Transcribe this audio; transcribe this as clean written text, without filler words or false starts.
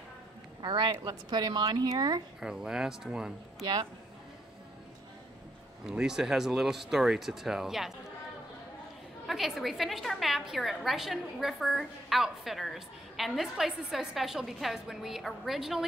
All right, let's put him on here. Our last one. Yep. And Lisa has a little story to tell. Yes. Okay, so we finished our map here at Russian River Outfitters. And this place is so special because when we originally